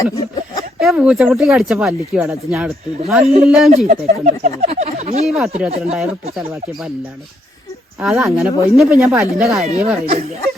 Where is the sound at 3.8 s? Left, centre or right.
Right.